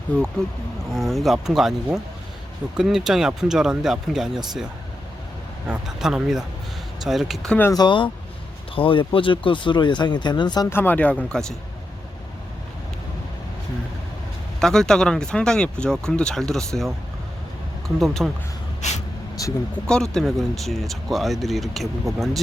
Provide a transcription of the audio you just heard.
이거 아픈 거 아니고, 요 끝입장이 아픈 줄 알았는데 아픈 게 아니었어요. 탄탄합니다. 자, 이렇게 크면서 더 예뻐질 것으로 예상이 되는 산타마리아 금까지. 따글따글한 게 상당히 예쁘죠. 금도 잘 들었어요. 금도 엄청, 지금 꽃가루 때문에 그런지 자꾸 아이들이 이렇게 뭔가 먼지.